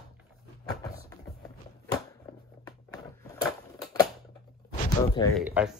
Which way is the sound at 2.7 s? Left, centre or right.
Centre.